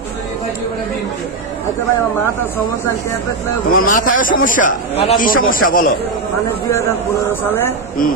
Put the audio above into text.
আচ্ছা ভাই, আমার মাথার সমস্যা, ট্যাবলেট। তোমার মাথায় সমস্যা? কি সমস্যা বলো? মানে 2015 সালে।